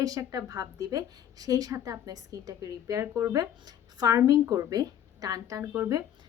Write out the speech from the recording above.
একটা ভাব দিবে, সেই সাথে আপনার স্কিনটাকে রিপেয়ার করবে, ফার্মিং করবে, টান টান করবে।